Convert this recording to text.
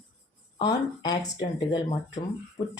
ஆன்டிஆக்சிடென்ட்கள் மற்றும்.